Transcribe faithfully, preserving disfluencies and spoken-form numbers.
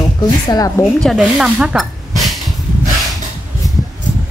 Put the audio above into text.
Độ cứng sẽ là bốn cho đến năm H ạ.